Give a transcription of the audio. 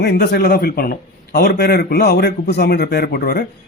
இந்த சைடில் தான் ஃபில் பண்ணணும். அவர் பேரே இருக்குல்ல, அவரே குப்புசாமின்ற பேரை போட்டுருவாரு.